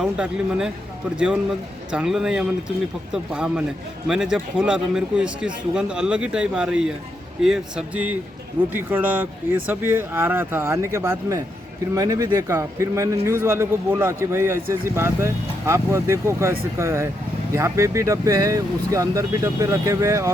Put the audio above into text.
लावून टाकली म्हणे, पर जेवण मग चांगलं नाही आहे म्हणे, तुम्ही फक्त पहा म्हणे. मैंने जब खोला तो मेरे को इसकी सुगंध अलग ही टाइप आ रही है. ये सब्जी, रोटी कड़क, ये सब ये आ रहा था. आने के बाद में फिर मैंने भी देखा, फिर मैंने न्यूज़ वाले को बोला कि भाई, ऐसी ऐसी बात है, आप देखो कैसे है. यहाँ पे भी डब्बे हैं, उसके अंदर भी डब्बे रखे हुए हैं. और।